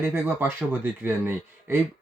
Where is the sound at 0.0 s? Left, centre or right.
Right.